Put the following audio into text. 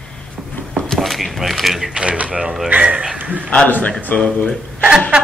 I can't make heads or tails out of that. I just think it's ugly.